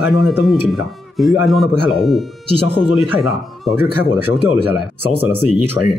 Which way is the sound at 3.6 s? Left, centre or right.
Centre.